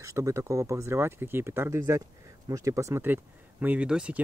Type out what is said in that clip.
Чтобы такого повзрывать, какие петарды взять, можете посмотреть мои видосики.